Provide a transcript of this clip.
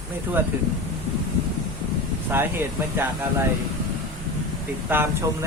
ไม่ทั่วถึง สาเหตุมาจากอะไร ติดตามชม